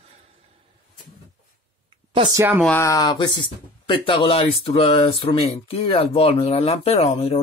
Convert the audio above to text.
Passiamo a questi spettacolari strumenti, al voltmetro, all'amperometro.